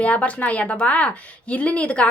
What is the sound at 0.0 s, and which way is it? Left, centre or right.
A woman's voice, left.